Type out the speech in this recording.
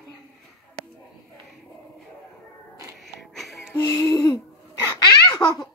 Ow!